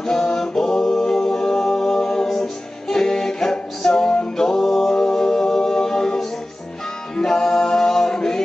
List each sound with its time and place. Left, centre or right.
0.0 s a capella: centre
7.2 s music: centre